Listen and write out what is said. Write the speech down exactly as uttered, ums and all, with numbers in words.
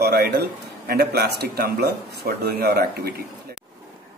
Or idol and a plastic tumbler for doing our activity.